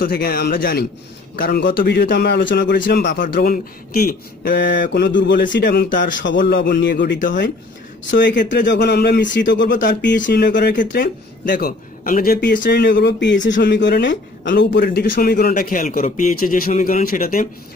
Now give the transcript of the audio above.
থেকে আমরা জানি, কারণ গত ভিডিওতে আমরা আলোচনা করেছিলাম বাফার দ্রবণ কি কোনো দুর্বল অ্যাসিড এবং তার সবল লবণ নিয়ে গঠিত হয়। সো এক্ষেত্রে যখন আমরা মিশ্রিত করব তার পিএইচ নির্ণয় করার ক্ষেত্রে দেখো আমরা যে পিএইচটা নির্ণয় করবো পিএইচ এর সমীকরণে আমরা উপরের দিকে সমীকরণটা খেয়াল করো, পিএইচ এর যে সমীকরণ সেটাতে।